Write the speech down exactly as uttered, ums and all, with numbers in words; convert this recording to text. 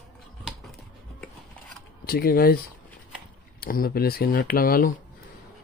ठीक है गाइस, मैं पहले इसके नट लगा लूँ।